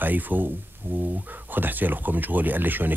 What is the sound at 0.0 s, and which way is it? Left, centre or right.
A man's voice, right.